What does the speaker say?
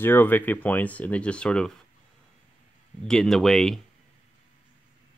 0 victory points, and they just sort of get in the way.